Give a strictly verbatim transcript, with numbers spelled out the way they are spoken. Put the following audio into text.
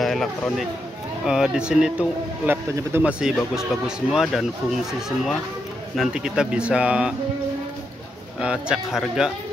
Elektronik. Uh, di sini tuh laptopnya itu masih bagus-bagus semua dan fungsi semua. Nanti kita bisa uh, cek harga.